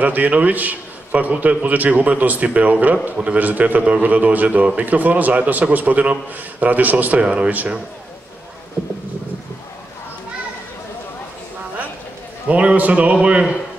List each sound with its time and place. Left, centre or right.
0.0 s a man's voice: right
7.2 s a man's voice: right
12.4 s a man's voice: right